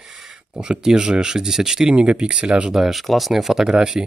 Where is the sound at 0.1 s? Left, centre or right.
Centre.